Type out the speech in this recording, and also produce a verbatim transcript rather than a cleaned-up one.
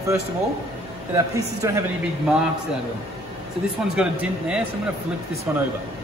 First of all, that our pieces don't have any big marks out of them. So this one's got a dent there, so I'm gonna flip this one over.